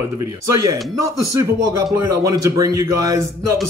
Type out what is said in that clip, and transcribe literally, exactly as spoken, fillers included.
The video. So yeah, not the super wog upload I wanted to bring you guys, not the